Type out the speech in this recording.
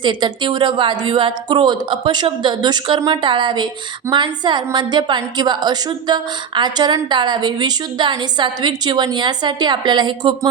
तर तीव्र वादविवाद, क्रोध, अपशब्द, दुष्कर्म टाळावे. मांसाहार, मद्यपान किंवा अशुद्ध आचरण टाळावे. विशुद्ध आणि सात्विक जीवन यासाठी आपल्याला हे खूप.